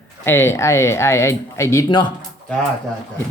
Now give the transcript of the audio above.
ไอ้ดิดเนาะ จ้าจ้าจ้า